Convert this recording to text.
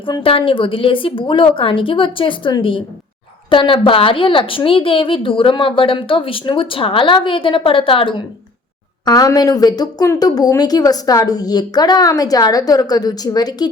వైకుంఠాన్ని వదిలేసి భూలోకానికి వచ్చేస్తుంది. తన భార్య లక్ష్మీదేవి దూరం అవ్వడంతో విష్ణువు చాలా వేదన పడతాడు. ఆమెను వెతుక్కుంటూ భూమికి వస్తాడు. ఎక్కడ ఆమె జాడ దొరకదు. చివరికి.